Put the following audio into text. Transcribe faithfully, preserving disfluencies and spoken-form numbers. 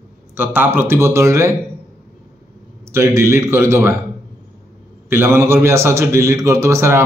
ତ ତା ପ୍ରତିବଦଳରେ ଯଦି ଡିଲିଟ୍ କରିଦେବା, ପିଲାମାନଙ୍କର ବି ଆଶା ଅଛି, ଡିଲିଟ୍ କରିଦେବା ସାର୍।